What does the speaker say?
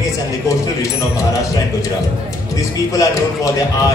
And the coastal region of Maharashtra and Gujarat. These people are known for their art.